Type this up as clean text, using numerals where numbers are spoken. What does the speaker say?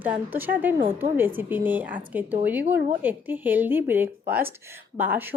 দুর্দান্ত স্বাদের নতুন রেসিপি নিয়ে। আজকে তৈরি করব একটি হেলদি ব্রেকফাস্ট বা।